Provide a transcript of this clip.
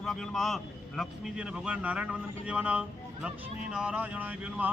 નમઃ. લક્ષ્મીજી અને ભગવાન નારાયણ વંદન કરી દેવાના. લક્ષ્મી નારાયણાય નમઃ.